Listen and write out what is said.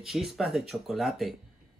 Chispas de chocolate.